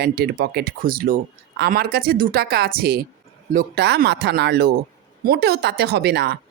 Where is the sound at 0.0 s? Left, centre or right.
Right.